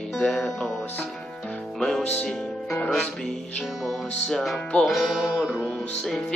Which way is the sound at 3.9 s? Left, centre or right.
Centre.